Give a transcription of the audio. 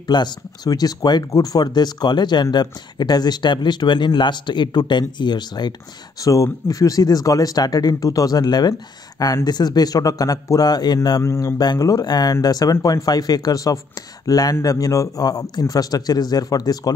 Plus, so which is quite good for this college, and it has established well in last 8 to 10 years, right? So if you see, this college started in 2011, and this is based out of Kanakapura in Bangalore, and 7.5 acres of land, infrastructure is there for this college.